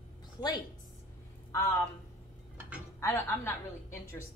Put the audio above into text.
Plates. I'm not really interested.